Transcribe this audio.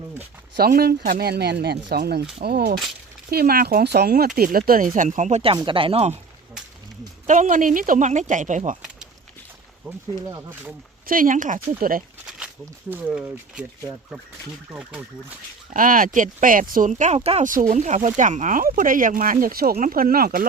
21 ค่ะแมนแมนแมน21โอ้ที่มาของสองงวดติดแล้วตัวนี้สันของพ่อจำก็ได้เนาะแต่ว่างวดนี้มีตัวมักในใจไปพ่อ ผมซื้อแล้วครับผม ซื้อหยังค่ะซื้อตัวใด ผมซื้อ78กับ0990 780990ค่ะพ่อจำเอ้าผู้ใดอยากมาอยากโชคนำเพิ่นเนอกก็